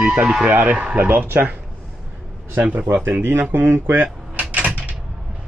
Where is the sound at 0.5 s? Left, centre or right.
Right.